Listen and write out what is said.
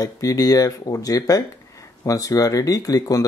Like PDF or JPEG. Once you are ready, click on the